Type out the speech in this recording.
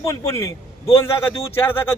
बोलणी दोन जागा देऊ, चार जागा.